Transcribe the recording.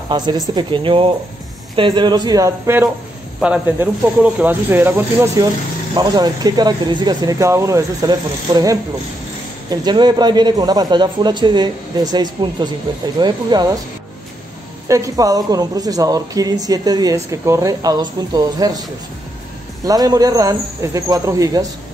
Hacer este pequeño test de velocidad, pero para entender un poco lo que va a suceder a continuación, vamos a ver qué características tiene cada uno de esos teléfonos. Por ejemplo, el Y9 Prime viene con una pantalla Full HD de 6.59 pulgadas, equipado con un procesador Kirin 710 que corre a 2.2 Hz. La memoria RAM es de 4 GB.